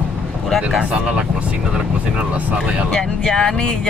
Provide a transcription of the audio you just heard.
Pura casa. De la sala a la cocina, de la cocina a la sala y a la... Ya, ya ni,